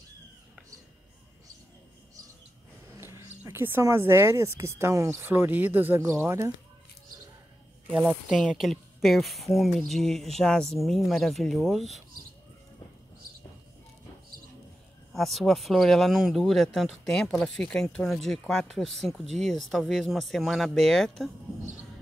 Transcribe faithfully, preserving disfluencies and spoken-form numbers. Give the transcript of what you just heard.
Aqui são as éreas que estão floridas agora. Ela tem aquele perfume de jasmim maravilhoso. A sua flor, ela não dura tanto tempo, ela fica em torno de quatro ou cinco dias, talvez uma semana aberta.